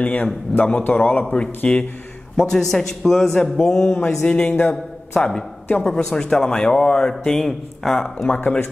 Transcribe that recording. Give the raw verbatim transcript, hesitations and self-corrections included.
Linha da Motorola, porque o Moto G sete Plus é bom, mas ele ainda, sabe, tem uma proporção de tela maior, tem uma câmera de